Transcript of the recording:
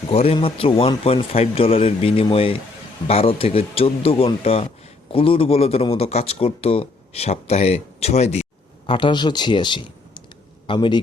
গড়ে মাত্র $1.5 বিনিময়ে 12 থেকে 14 ঘন্টা কুলুর বলদের মতো কাজ করত সপ্তাহে 6 দিন। 1886 আমেরিকা।